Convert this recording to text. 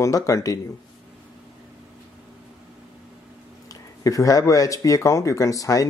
On the continue. If you have a HP account, you can sign